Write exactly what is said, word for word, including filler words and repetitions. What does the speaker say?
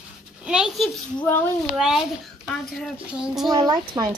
And I keep throwing red onto her painting. Oh, I liked mine.